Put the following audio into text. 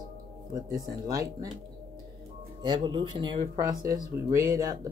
With this enlightenment, evolutionary process we read out the